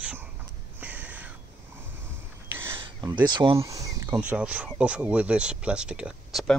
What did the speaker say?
And this one comes off with this plastic expander.